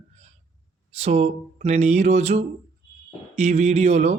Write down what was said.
So నేను ఈరోజు ఈ వీడియోలో.